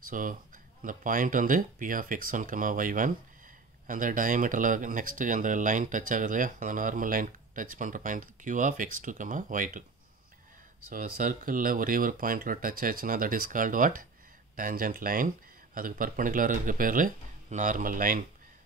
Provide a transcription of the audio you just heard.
So இந்த point வந்து P of x1 comma y1. அந்த டயமீட்டரில் நெக்ஸ்ட்டு அந்த லைன் டச் ஆகுது இல்லையா, அந்த normal line touch பண்ணுற point Q of x2 comma y2. So சர்க்கிளில் ஒரே ஒரு பாயிண்டில் டச் ஆயிடுச்சுன்னா that is called what? Tangent line. அதுக்கு பர்பண்டிகுலர் இருக்க பேர் நார்மல் லைன்.